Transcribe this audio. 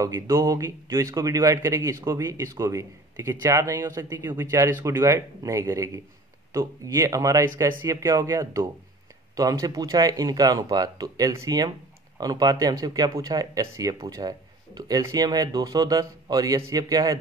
होगी? 2 होगी, जो इसको भी डिवाइड करेगी, इसको भी, इसको भी। देखिए 4 नहीं हो सकती क्योंकि 4 इसको डिवाइड नहीं करेगी। तो ये हमारा इसका HCF क्या हो गया? 2। तो हमसे पूछा है इनका अनुपात, तो LCM अनुपात है, हमसे क्या पूछा है? HCF पूछा है। तो LCM है 210 और HCF क्या है?